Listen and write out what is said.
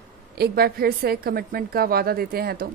एक बार फिर से कमिटमेंट का वादा देते हैं तो।